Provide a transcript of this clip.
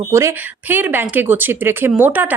করে ফের ব্যাংকে গচ্ছিত রেখে মোটা।